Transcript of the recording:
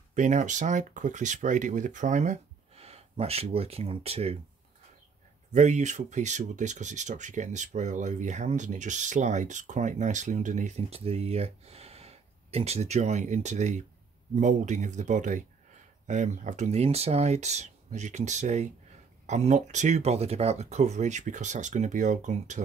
Being outside, quickly sprayed it with a primer. I'm actually working on two. Very useful piece of wood this, because it stops you getting the spray all over your hands, and it just slides quite nicely underneath into the joint, into the moulding of the body. I've done the insides, as you can see. I'm not too bothered about the coverage because that's going to be all gunked up.